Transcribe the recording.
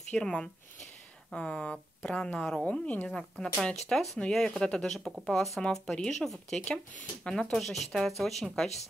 Фирма Пранаром, я не знаю, как она правильно читается, но я ее когда-то даже покупала сама в Париже, в аптеке. Она тоже считается очень качественной.